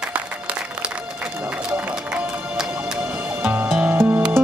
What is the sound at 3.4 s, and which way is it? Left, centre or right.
Music, right.